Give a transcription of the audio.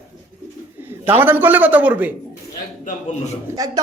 দামাদামি করলে কত পড়বে? একদম 1500। একদম।